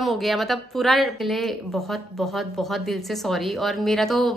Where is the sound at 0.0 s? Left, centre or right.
Centre.